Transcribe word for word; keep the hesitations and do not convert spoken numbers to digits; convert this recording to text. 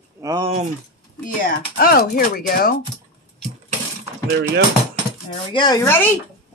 Um. Yeah. Oh, here we go. There we go. There we go. You ready?